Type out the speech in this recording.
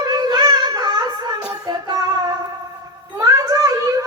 घास मुटका माझ्या.